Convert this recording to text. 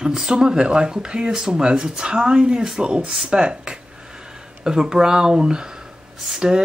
And some of it, like up here somewhere, there's a tiniest little speck of a brown stain.